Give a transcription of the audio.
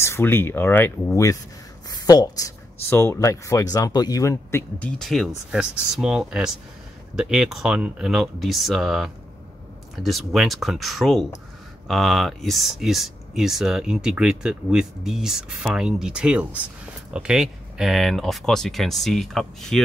Fully, all right, with thought. So like for example, even take details as small as the aircon, you know, this vent control is integrated with these fine details. Okay, and of course you can see up here.